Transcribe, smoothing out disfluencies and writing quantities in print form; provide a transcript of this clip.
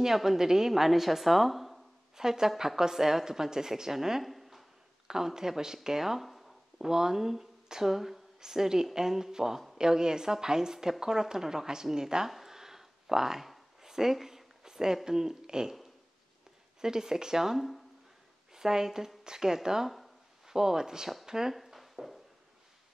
시니어분들이 많으셔서 살짝 바꿨어요. 두 번째 섹션을 카운트 해 보실게요. 1, 2, 3 and 4. 여기에서 vine step quarter turn으로 가십니다. 5, 6, 7, 8. 3 섹션 side together forward shuffle.